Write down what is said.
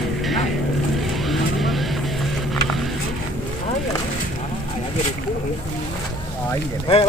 Aing.